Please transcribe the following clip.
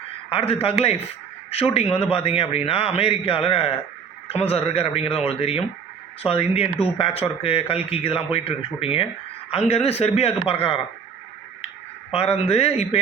அடுத்து தக் life shooting வந்து பார்த்தீங்க அப்படின்னா அமெரிக்காவில் கமல் சார் இருக்கார் அப்படிங்கிறது உங்களுக்கு தெரியும். ஸோ அது Indian 2 patch work, கல்கி இதெல்லாம் போயிட்டுருக்கு ஷூட்டிங்கு. அங்கேருந்து செர்பியாவுக்கு பறக்கிறாராம். பறந்து இப்போ.